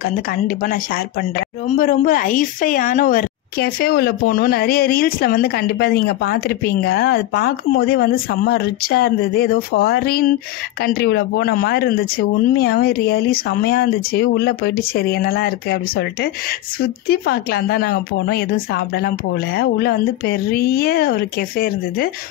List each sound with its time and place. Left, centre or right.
0.0 s speech: left